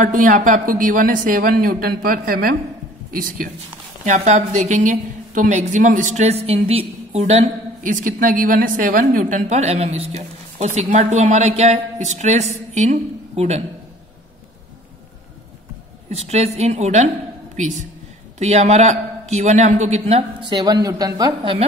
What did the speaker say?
To यहाँ पे आपको गिवन है 7 न्यूटन पर mm स्क्वायर। यहाँ पे आप देखेंगे तो maximum stress in the wooden is कितना गिवन है 7 न्यूटन पर mm स्क्वायर। और सिग्मा 2 हमारा क्या है, stress in wooden piece. तो ये हमारा गिवन है हमको कितना, 7 न्यूटन पर mm।